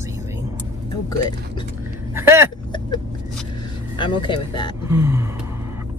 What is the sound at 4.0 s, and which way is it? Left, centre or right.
Speech, centre.